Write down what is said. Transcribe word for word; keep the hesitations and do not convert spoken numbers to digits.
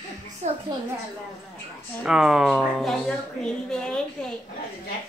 It's okay, no, no, no, no. Oh. Yeah, you're pretty baby.